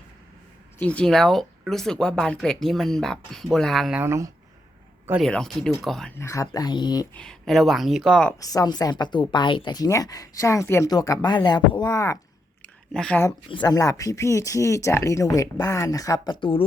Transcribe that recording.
จริงๆแล้วรู้สึกว่าบานเกล็ดนี้มันแบบโบราณแล้วเนาะ ก็เดี๋ยวลองคิดดูก่อนนะครับ ในระหว่างนี้ก็ซ่อมแซมประตูไป แต่ทีเนี้ยช่างเตรียมตัวกลับบ้านแล้ว เพราะว่า นะครับสำหรับพี่ๆที่จะรีโนเวทบ้านนะครับ ประตู